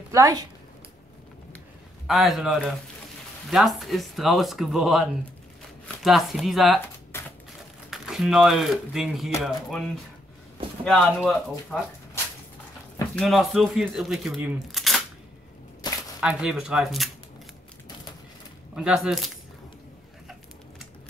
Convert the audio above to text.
Gleich. Also Leute, das ist draus geworden. Das hier, dieser Knoll-Ding hier. Und ja, nur, oh fuck. Nur noch so viel ist übrig geblieben. An Klebestreifen. Und das ist